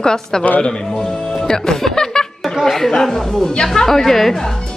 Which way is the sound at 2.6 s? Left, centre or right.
Centre.